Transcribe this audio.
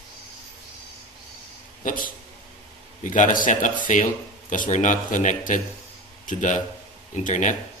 Oops. We got a setup failed because we're not connected to the internet.